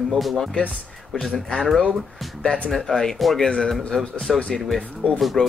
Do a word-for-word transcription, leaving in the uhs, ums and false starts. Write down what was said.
Mobiluncus, which is an anaerobe. That's an uh, organism associated with overgrowth.